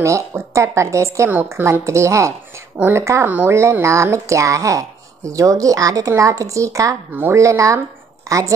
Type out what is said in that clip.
में उत्तर प्रदेश के मुख्यमंत्री हैं, उनका मूल नाम क्या है? योगी आदित्यनाथ जी का मूल नाम अजय।